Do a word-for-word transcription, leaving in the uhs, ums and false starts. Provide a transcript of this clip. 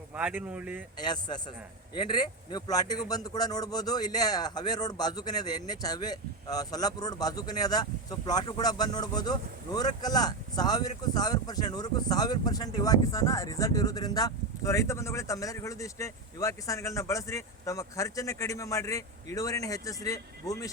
ಮಾಡಿ ನೋಡ್ಲಿ. S S S ಏನ್ರಿ, ನೀವು ಪ್ಲಾಟಿಗೂ ಬಂದು ಕೂಡ ನೋಡ್ಬೋದು. ಇಲ್ಲೇ ಹವೆ ರೋಡ್ ಬಾಜುಕನೇ ಅದ, N H highway Solapur road ಬಾಜುಕನೇ ಅದ. ಸೊ ಪ್ಲಾಟು ಕೂಡ ಬಂದು ನೋಡ್ಬೋದು. ನೂರಕ್ಕಲ್ಲ, ಸಾವಿರಕ್ಕೂ ಸಾವಿರ ಪರ್ಸೆಂಟ್, ನೂರಕ್ಕೂ ಸಾವಿರ ಪರ್ಸೆಂಟ್ ಯುವ ಕಿಸಾನ ರಿಸಲ್ಟ್ ಇರೋದ್ರಿಂದ. ಸೊ ರೈತ ಬಂಧುಗಳೇ, ತಮ್ಮೆಲ್ಲರಿಗೂ ಹೇಳೋದು ಇಷ್ಟೇ, ಯುವ ಕಿಸಾನ್ಗಳನ್ನ ಬಳಸ್ರಿ, ತಮ್ಮ ಖರ್ಚನ್ನ ಕಡಿಮೆ ಮಾಡ್ರಿ, ಇಳುವರಿನ ಹೆಚ್ಚಿಸ್ರಿ, ಭೂಮಿ.